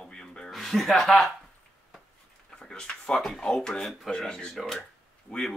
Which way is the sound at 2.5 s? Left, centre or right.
Centre.